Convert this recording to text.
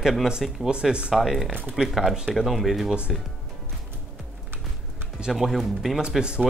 Quebrando assim que você sai, é complicado, chega a dar um medo de você. E já morreu bem mais pessoas.